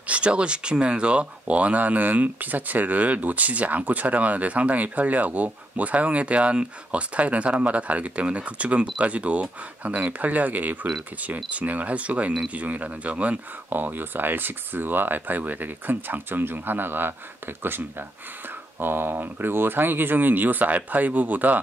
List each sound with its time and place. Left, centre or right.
0.0 s speech: right
13.7 s speech: right
18.8 s speech: right